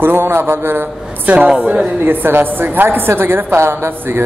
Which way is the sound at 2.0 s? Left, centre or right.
Right.